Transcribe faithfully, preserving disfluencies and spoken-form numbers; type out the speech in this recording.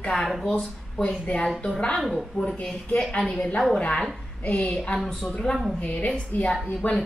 Cargos pues de alto rango, porque es que a nivel laboral eh, a nosotros las mujeres y, a, y bueno,